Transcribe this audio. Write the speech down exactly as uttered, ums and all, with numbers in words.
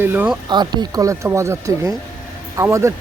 এলো আটি কলেতা বাজার থেকে আমাদের।